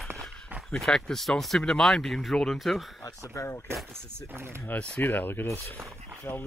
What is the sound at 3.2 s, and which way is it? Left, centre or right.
Speech, left.